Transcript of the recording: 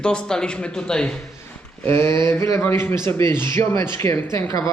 Dostaliśmy tutaj, wylewaliśmy sobie z ziomeczkiem ten kawałek.